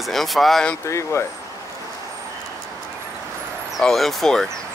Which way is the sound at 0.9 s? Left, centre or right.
Left.